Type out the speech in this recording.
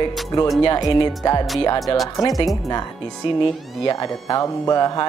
Backgroundnya ini tadi adalah kniting. Nah, di sini dia ada tambahan.